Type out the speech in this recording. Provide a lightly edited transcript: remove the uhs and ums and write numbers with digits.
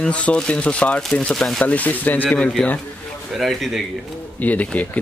300, 360, 345 इस रेंज की मिलती हैं। वैरायटी देखिए, ये देखिए।